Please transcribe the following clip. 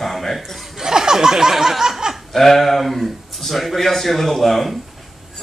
Comic. So anybody else here live alone?